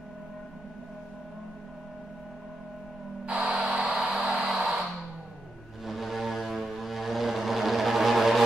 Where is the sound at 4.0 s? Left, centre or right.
Centre.